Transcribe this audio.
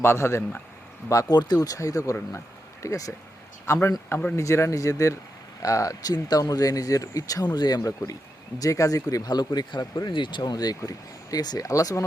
বাধা দেন না বা করতে উৎসাহিত করেন না, ঠিক আছে? আমরা আমরা নিজেরা নিজেদের চিন্তা অনুযায়ী, নিজের ইচ্ছা অনুযায়ী আমরা করি। যে কাজই করি, ভালো করি খারাপ করি, নিজের ইচ্ছা অনুযায়ী করি, ঠিক আছে? আল্লাহ সুবহানাহু।